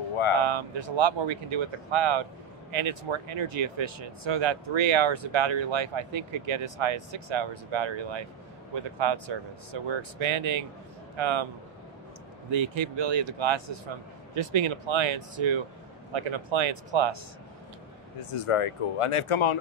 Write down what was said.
Wow. There's a lot more we can do with the cloud, and it's more energy efficient. So that 3 hours of battery life, I think, could get as high as 6 hours of battery life with a cloud service. So we're expanding the capability of the glasses from just being an appliance to like an appliance plus. This is very cool. And they've come on.